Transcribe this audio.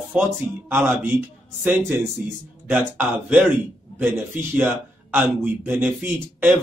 40 Arabic sentences that are very beneficial and will benefit.